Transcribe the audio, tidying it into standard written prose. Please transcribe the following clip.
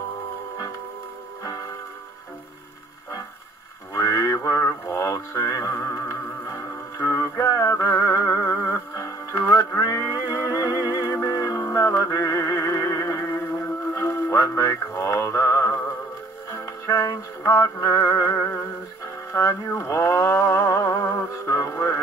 We were waltzing together to a dreamy melody when they called out, "Change partners," and you waltzed away.